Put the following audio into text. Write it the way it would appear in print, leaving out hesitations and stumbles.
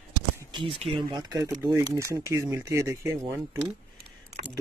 Keys की हम बात करें तो दो इग्निशन कीज़ मिलती है, देखिए 1 2।